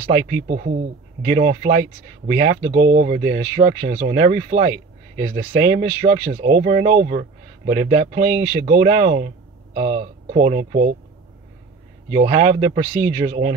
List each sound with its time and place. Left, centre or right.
0.0 s speech: right
12.1 s speech: right